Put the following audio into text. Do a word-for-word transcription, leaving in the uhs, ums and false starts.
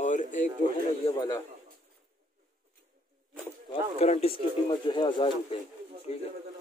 और एक जो है ना ये वाला, तो आप करंट इसकी कीमत जो है हज़ार रुपये, ठीक है।